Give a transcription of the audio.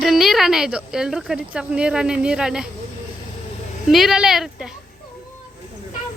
ನೀರಾನೆ ಇದು, ಎಲ್ಲರೂ ಕರೀತಾರೆ ನೀರಾನೆ. ನೀರಾನೆ ನೀರಲ್ಲೇ ಇರುತ್ತೆ.